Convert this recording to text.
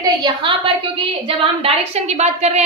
यहाँ पर क्योंकि जब हम डायरेक्शन की बात कर रहे हैं।